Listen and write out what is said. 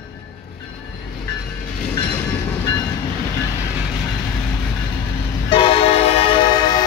(no speech)